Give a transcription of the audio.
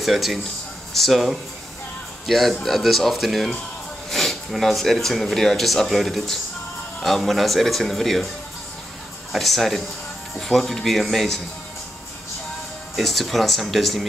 13. So, yeah, this afternoon, when I was editing the video, I just uploaded it. When I was editing the video, I decided what would be amazing is to put on some Disney